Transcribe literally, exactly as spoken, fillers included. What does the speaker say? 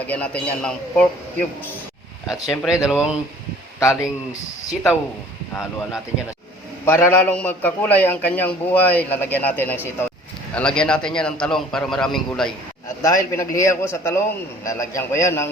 Lagyan natin yan ng pork cubes. At syempre, dalawang taling sitaw. Haluan natin yan. Para lalong magkakulay ang kanyang buhay, lalagyan natin ng sitaw. Lalagyan natin yan ng talong para maraming gulay. At dahil pinaglihi ko sa talong, lalagyan ko yan ng